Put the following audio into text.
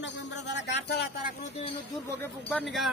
যারা গাড় চালা তারা কোনোদিন দুর্ভোগে ভুগবার নিগা।